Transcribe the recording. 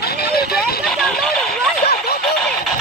Stop, don't move it.